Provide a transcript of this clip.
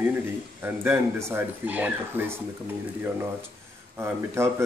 Community and then decide if we want a place in the community or not. It helped.